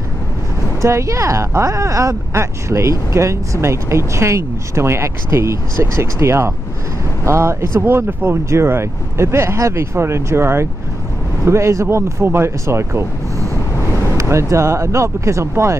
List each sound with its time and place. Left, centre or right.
0.7 s speech: right
14.1 s speech: right